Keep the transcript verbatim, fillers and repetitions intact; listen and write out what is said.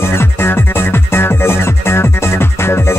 (no speech)